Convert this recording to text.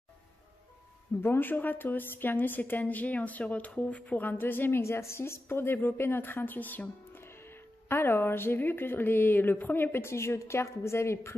Bonjour à tous, bienvenue, c'est Angie, on se retrouve pour un deuxième exercice pour développer notre intuition. Alors, j'ai vu que le premier petit jeu de cartes vous avait plu.